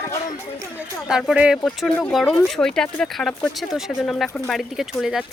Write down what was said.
তারপরে প্রচণ্ড গরম, শরীরটা এতটা খারাপ করছে, তো সেজন্য আমরা এখন বাড়ির দিকে চলে যাচ্ছি।